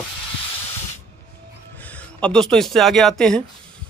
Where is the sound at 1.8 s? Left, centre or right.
Centre.